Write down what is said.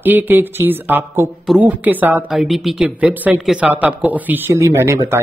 एक एक चीज आपको प्रूफ के साथ, IDP के वेबसाइट के साथ आपको ऑफिशियली मैंने बताया।